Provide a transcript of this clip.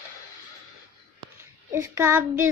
इसका आप।